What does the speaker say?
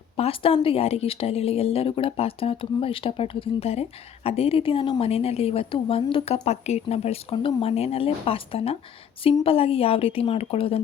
Pasta ಅಂದರೆ ಯಾರಿಗೆ ಇಷ್ಟ ಇಲ್ಲ ಹೇಳಿ? ಎಲ್ಲರೂ ಕೂಡ ಪಾಸ್ತಾನ ತುಂಬ ಇಷ್ಟಪಟ್ಟು ತಿಂತಾರೆ. ಅದೇ ರೀತಿ ನಾನು ಮನೆಯಲ್ಲಿ ಇವತ್ತು 1 ಕಪ್ ಅಕ್ಕಿ ಹಿಟ್ಟನ್ನ ಬಳಸ್ಕೊಂಡು ಮನೆಯಲ್ಲೇ ಪಾಸ್ತಾನ ಸಿಂಪಲಾಗಿ ಯಾವ ರೀತಿ ಮಾಡ್ಕೊಳ್ಳೋದು.